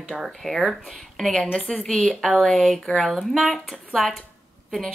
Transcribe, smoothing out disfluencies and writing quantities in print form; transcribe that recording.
Dark hair. And again, this is the LA Girl Matte Flat Finish.